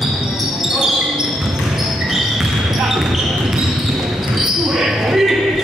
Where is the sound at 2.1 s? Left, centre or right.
Centre.